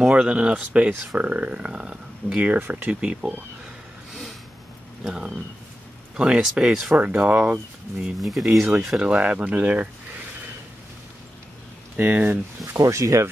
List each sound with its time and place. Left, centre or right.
0.0 s speech: centre
3.0 s speech: centre
5.0 s speech: centre
7.0 s speech: right
8.0 s speech: centre
8.8 s speech: centre
12.0 s speech: right
12.6 s speech: right